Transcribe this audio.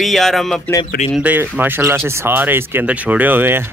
यार हम अपने परिंदे माशाल्लाह से सारे इसके अंदर छोड़े हुए हैं।